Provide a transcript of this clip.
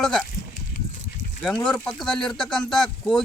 ಒಳಗೆ ಬೆಂಗಳೂರು ಪಕ್ಕದಲ್ಲಿರ್ತಕ್ಕಂಥ.